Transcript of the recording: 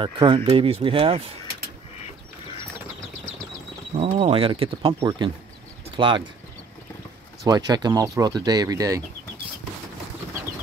Our current babies we have. Oh, I got to get the pump working. It's clogged. That's why I check them all throughout the day every day.